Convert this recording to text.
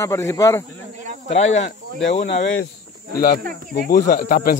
A participar, traigan de una vez la pupusa. Está pensando.